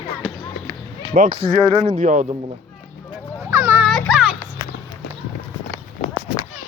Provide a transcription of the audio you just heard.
Bak siz eğlenin diye aldım bunu. Ama kaç.